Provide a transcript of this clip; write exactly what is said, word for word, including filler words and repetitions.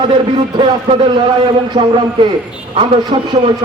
তাদের বিরুদ্ধে আপনাদের লড়াই এবং সংগ্রামকে আমরা সবসময়।